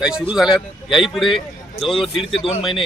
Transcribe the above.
काही सुरू झाल्यात. याही पुढे जवळजवळ 1.5 ते 2 महिने.